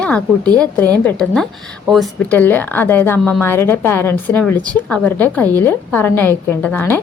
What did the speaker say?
ആ കുട്ടിയെ എത്രയും പെട്ടെന്ന് ഹോസ്പിറ്റലിൽ, അതായത് അമ്മമാരുടെ പാരൻസിനെ വിളിച്ച് അവരുടെ കയ്യിൽ പറഞ്ഞയക്കേണ്ടതാണ്.